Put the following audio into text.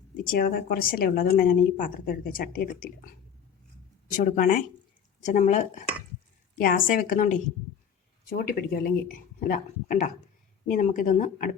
ഇത് ചെറുത് കുറച്ചല്ലേ ഉള്ളൂ, അതുകൊണ്ടാണ് ഞാൻ ഈ പാത്രത്തിൽ എടുത്ത് ചട്ടി എടുത്തില്ല. ഒഴിച്ച് കൊടുക്കുകയാണേ. വെച്ചാൽ നമ്മൾ ഗ്യാസേ വെക്കുന്നുണ്ടേ ചൂട്ടി പിടിക്കും അല്ലെങ്കിൽ. ഇതാ കണ്ടോ. ഇനി നമുക്കിതൊന്ന് അടുപ്പ്.